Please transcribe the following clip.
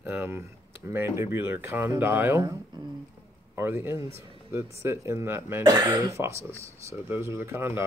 Mandibular condyle are the ends that sit in that mandibular fossas. So those are the condyles.